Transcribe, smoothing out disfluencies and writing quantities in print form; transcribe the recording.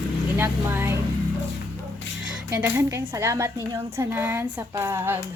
Ginagmay. Yan, daghan kayong salamat ninyong tanan sa pag